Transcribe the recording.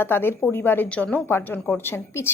তাদের পরিবারের জন্য উপার্জন করছেন। পিছিয়ে।